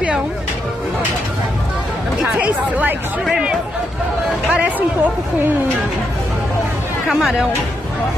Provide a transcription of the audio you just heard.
It tastes like shrimp. Parece um pouco com camarão.